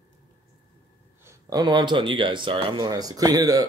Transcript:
I don't know why I'm telling you guys sorry. I'm the one who has to clean it up.